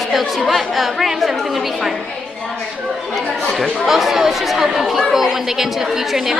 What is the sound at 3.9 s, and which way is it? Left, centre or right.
Speech, centre.